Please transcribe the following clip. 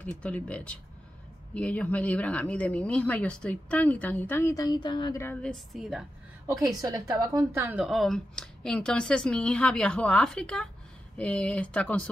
Cristo Libech. Y ellos me libran a mí de mí misma. Yo estoy tan y tan y tan y tan y tan agradecida. Ok, so le estaba contando. Oh, entonces mi hija viajó a África. Está con su